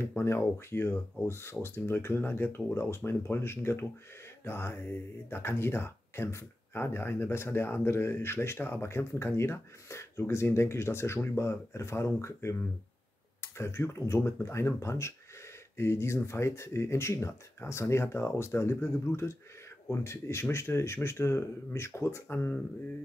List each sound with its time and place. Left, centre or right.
0.0 s speech: left